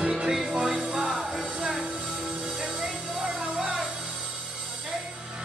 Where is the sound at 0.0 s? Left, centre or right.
Right.